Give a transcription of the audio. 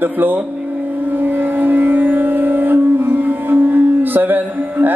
The floor. 7.